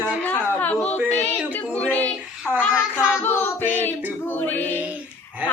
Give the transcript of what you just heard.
খাবো পেট পুরে, আহা খাবো পেট পুরে।